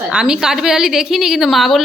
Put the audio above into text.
আমি কাঠবেড়ালি দেখিনি, কিন্তু মা বলল।